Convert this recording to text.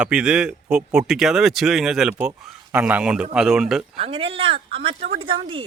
അപ്പോൾ ഇത് പൊട്ടിക്കാതെ വെച്ച് കഴിഞ്ഞാൽ ചിലപ്പോൾ അണ്ണാൻ കൊണ്ടും. അതുകൊണ്ട് അങ്ങനെയല്ല, മറ്റേ പൊട്ടിച്ചാ മതി.